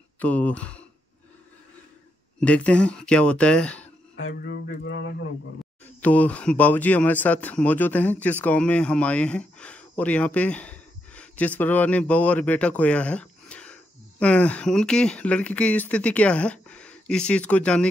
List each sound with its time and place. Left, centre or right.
0.2 s speech: centre
2.4 s speech: centre
4.2 s speech: left
5.9 s speech: centre